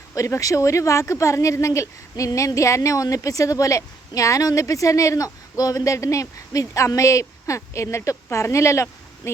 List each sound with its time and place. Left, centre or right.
0.1 s speech: left